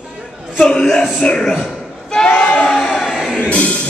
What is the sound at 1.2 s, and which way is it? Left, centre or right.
Speech, centre.